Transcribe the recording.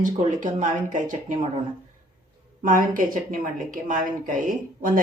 ಹೆಂಚ್ಕೊಳ್ಳಿಕ್ಕೆ ಒಂದು ಮಾವಿನಕಾಯಿ ಚಟ್ನಿ ಮಾಡೋಣ. ಮಾವಿನಕಾಯಿ ಚಟ್ನಿ ಮಾಡಲಿಕ್ಕೆ ಮಾವಿನಕಾಯಿ ಒಂದು.